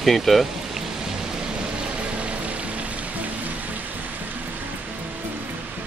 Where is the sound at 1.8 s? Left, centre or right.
Right.